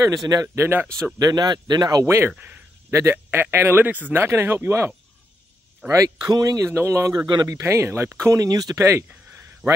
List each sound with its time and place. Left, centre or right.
0.0 s speech: right
0.6 s speech: right
1.1 s speech: right
2.0 s speech: right
2.3 s a man's voice: right
2.9 s speech: right
5.9 s speech: right
6.6 s speech: right
8.4 s speech: right
8.7 s speech: right